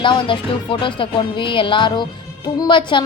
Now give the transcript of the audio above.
ಒಂದಷ್ಟು ಫೋಟೋಸ್ ತಗೊಂಡ್ವಿ. ಎಲ್ಲರೂ ತುಂಬ ಚೆನ್ನಾಗಿ.